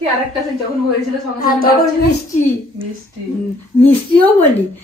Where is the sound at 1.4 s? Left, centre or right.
Left.